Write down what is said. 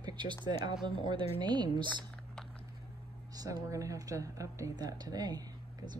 Pictures to the album or their names. So we're gonna have to update that today because